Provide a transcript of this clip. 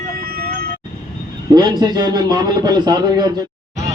AMC chairman Mamillapalli Sharada గారి.